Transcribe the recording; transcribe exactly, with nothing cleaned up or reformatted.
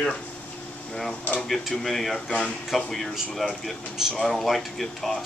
Here. Now, I don't get too many. I've gone a couple years without getting them, so I don't like to get tossed.